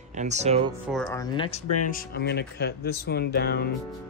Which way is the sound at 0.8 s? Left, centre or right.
Centre.